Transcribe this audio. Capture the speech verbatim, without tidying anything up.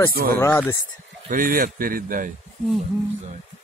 В радость. Привет передай. Угу.